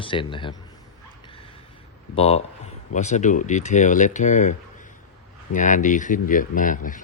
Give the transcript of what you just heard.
เซนนะครับ เบาะวัสดุ detail leather งานดีขึ้นเยอะมากนะครับ